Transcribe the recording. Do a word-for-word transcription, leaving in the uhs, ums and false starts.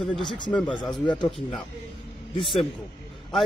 seventy-six members as we are talking now, this same group. I